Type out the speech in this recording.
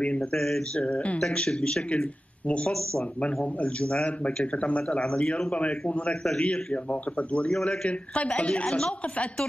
النتائج تكشف بشكل مفصل من هم الجناة، كيف تمت العملية، ربما يكون هناك تغيير في المواقف الدولية. ولكن طيب، الموقف التركي.